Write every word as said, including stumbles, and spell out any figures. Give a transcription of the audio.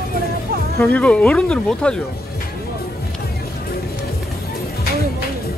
형, 이거 어른들은 못하죠?